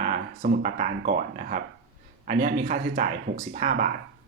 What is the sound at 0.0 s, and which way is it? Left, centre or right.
Speech, right.